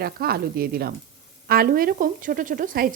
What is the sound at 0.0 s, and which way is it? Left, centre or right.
Speech, right.